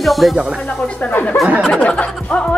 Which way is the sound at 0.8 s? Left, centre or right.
Left.